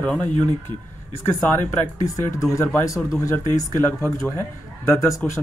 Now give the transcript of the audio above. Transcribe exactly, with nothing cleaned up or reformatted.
रहा हूँ ना यूनिक की, इसके सारे प्रैक्टिस सेट दो हज़ार बाईस और दो हज़ार तेईस के लगभग जो है दस दस क्वेश्चन।